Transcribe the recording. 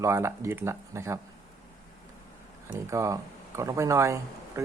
ร้อยละยึดละนะครับ อันนี้ก็กดลงไปหน่อย